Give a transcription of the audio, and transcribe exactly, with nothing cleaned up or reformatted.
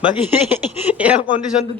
বাকী ইয়াৰ কণ্ডিশ্যনটো।